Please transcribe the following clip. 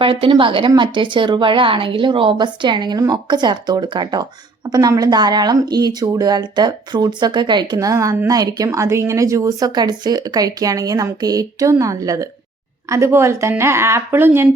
പഴത്തിന് പകരം മറ്റേ ചെറുപഴമാണെങ്കിലും റോബസ്റ്റ് ആണെങ്കിലും ഒക്കെ ചേർത്ത് കൊടുക്കാം കേട്ടോ. അപ്പം നമ്മൾ ധാരാളം ഈ ചൂടുകാലത്ത് ഫ്രൂട്ട്സൊക്കെ കഴിക്കുന്നത് നന്നായിരിക്കും. അത് ഇങ്ങനെ ജ്യൂസൊക്കെ അടിച്ച് കഴിക്കുകയാണെങ്കിൽ നമുക്ക് ഏറ്റവും നല്ലത്. അതുപോലെ തന്നെ ആപ്പിളും ഞാൻ